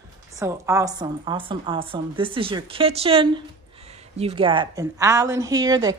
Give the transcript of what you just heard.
So awesome, awesome, awesome. This is your kitchen. You've got an island here that